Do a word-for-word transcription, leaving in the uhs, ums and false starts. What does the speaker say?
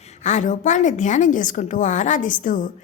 ఆ రూపాల్ని ధ్యానం చేసుకుంటూ ఆరాధిస్తూ.